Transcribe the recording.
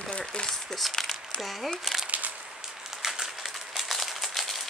There is this bag.